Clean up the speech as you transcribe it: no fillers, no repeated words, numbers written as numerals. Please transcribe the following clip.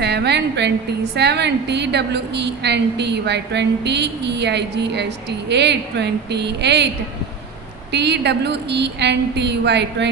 7, 27, TWENTY 20, EIGHT 8, 28, TWENTY.